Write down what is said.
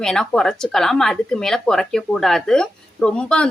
வேணால் குறைச்சிக்கலாம், அதுக்கு மேலே குறைக்கக்கூடாது. ரொம்ப.